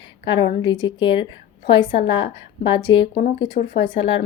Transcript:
কারণ রিজিকের ফয়সালা বা যে কোনো কিছুর ফয়সালার।